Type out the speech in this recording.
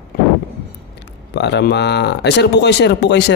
Para ma... Ay, sir, po kayo, sir. Po kayo, sir.